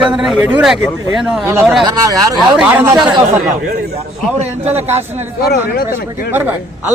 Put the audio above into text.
ಅಂದ್ರೆ ಯಡಿಯೂರಾಗಿತ್ತು ಏನು ಅವ್ರ ಎಂಚಲ ಕಾಸಿನಲ್ಲಿ ಬರ್ಬೇಕು.